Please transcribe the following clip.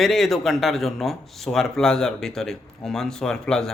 এই দোকানটার জন্য সোহার প্লাজার ভিতরে, ওমান সোহার প্লাজা।